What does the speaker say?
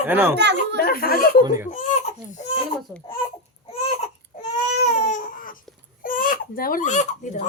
এই নাও। যাবার দিন।